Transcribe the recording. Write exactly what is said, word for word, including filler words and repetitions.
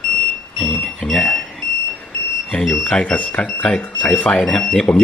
อย่างเงี้ย อยู่ใกล้กับใกล้สายไฟนะครับนี่ผม